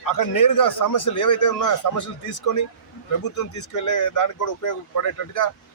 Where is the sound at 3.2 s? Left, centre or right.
Left.